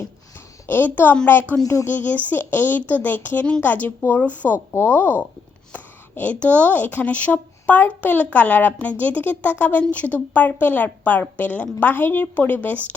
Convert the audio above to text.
এই তো আমরা এখন ঢুকে গেছি। এই তো দেখেন গাজীপুর ফোকো। এই তো এখানে সব পার্পেল কালার, আপনি যেদিকে তাকাবেন শুধু পার্পেল আর পার্পেল। বাহিরের পরিবেশ।